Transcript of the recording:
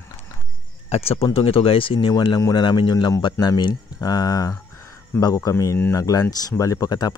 At sa puntong ito guys, iniwan lang muna namin yung lambat namin bago kami nag-lunch. Bali pagkatapos